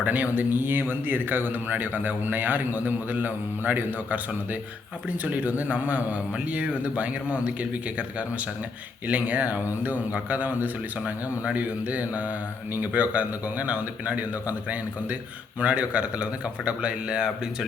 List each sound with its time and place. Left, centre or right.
0.0 s speech: right; by 17.7 s centre